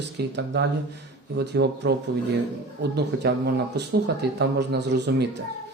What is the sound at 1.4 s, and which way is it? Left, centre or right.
Speech, right.